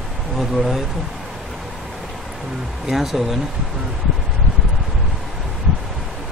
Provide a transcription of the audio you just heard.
बहुत बड़ा है तो यहाँ से होगा ना।